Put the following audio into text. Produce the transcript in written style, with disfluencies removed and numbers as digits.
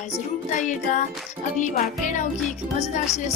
ज़रूर बताइएगा। अगली बार फिर आऊँगी एक मज़ेदार सी।